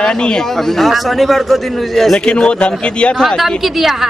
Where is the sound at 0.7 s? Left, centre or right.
Centre.